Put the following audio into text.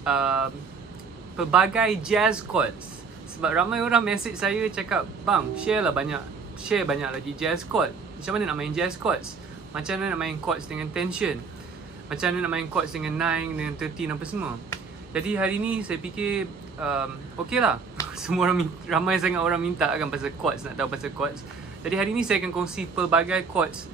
Pelbagai jazz chords. Sebab ramai orang message saya cakap, "Bang, share lah banyak, share banyak lagi jazz chord. Macam mana nak main jazz chords? Macam mana nak main chords dengan tension? Macam mana nak main chords dengan 9, dengan 13 apa semua?" Jadi hari ni saya fikir, okay lah. Semua orang, ramai sangat orang minta kan pasal chords, nak tahu pasal chords. Jadi hari ni saya akan kongsi pelbagai chords.